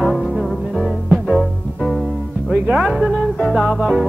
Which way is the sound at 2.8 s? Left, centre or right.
Centre.